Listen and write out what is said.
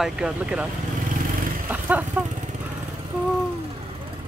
My God, look at us.